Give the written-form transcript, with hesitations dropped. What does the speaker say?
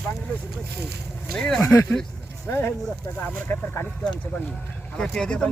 আমার ক্ষেত্রে কানিক আনছে বাঙ্গি।